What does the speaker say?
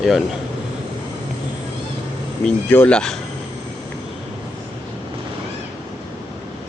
Ayun. Mendiola.